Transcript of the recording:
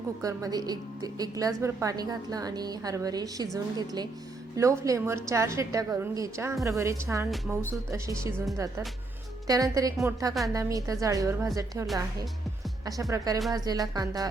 कुकरमध्ये एक ग्लासभर पाणी घातलं आणि हरभरे शिजवून घेतले. लो फ्लेमवर 4 शिट्ट्या करून घ्यायच्या. हरभरे छान मऊसूत असे शिजून जातात. त्यानंतर एक मोठा कांदा मी इथं जाळीवर भाजत ठेवला आहे. अशा प्रकारे भाजलेला कांदा.